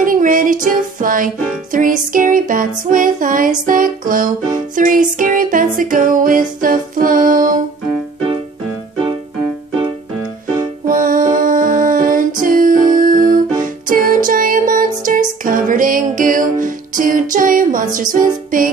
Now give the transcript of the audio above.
Getting ready to fly. Three scary bats with eyes that glow. Three scary bats that go with the flow. 1, 2, two giant monsters covered in goo. Two giant monsters with big